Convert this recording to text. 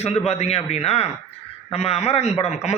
வந்து பார்த்தீங்க அப்படின்னா நம்ம அமரன் படம், கமல்.